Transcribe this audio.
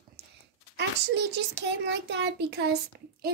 Actually, just came like that because in